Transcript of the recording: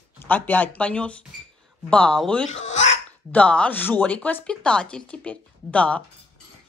Опять понес. Балует. Да, Жорик воспитатель теперь. Да.